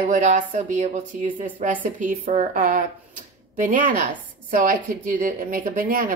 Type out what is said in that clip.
I would also be able to use this recipe for bananas. So I could make a banana.